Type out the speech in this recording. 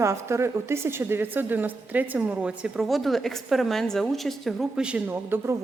Автори у 1993 році проводили експеримент за участю групи жінок-добровольців.